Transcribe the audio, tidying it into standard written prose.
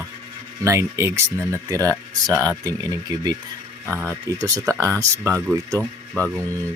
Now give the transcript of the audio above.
9 eggs na natira sa ating in-incubate. At ito sa taas, bago ito, bagong